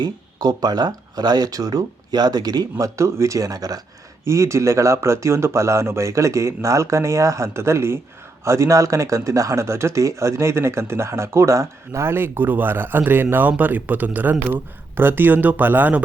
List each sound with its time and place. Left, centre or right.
0.3 s speech: right
4.3 s speech: right